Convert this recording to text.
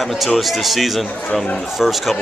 Happened to us this season from the first couple.